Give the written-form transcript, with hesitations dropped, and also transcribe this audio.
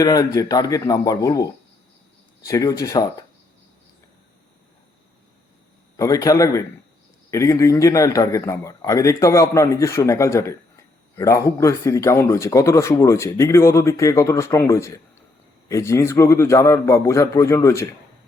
General যে target number বলবো সেটি হচ্ছে 7। তবে খেয়াল রাখবেন, এটি কিন্তু in general target number. আগে দেখতে হবে আপনার নিজস্ব নেকাল চার্টে রাহু গ্রহের স্থিতি কেমন রয়েছে, কতটা শুভ রয়েছে, ডিগ্রিগত দিক থেকে কতটা স্ট্রং রয়েছে। এই জিনিসগুলো কিন্তু জানার বা বোঝার প্রয়োজন রয়েছে।